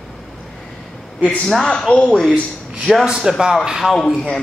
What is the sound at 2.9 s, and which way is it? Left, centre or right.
A man's voice, centre.